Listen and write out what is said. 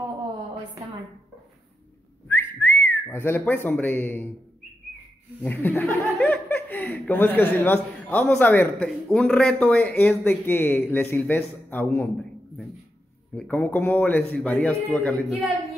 O está mal. Hacele pues, hombre. ¿Cómo es que silbas? Vamos a ver, un reto es de que le silbes a un hombre. ¿Cómo le silbarías tú a Carlitos?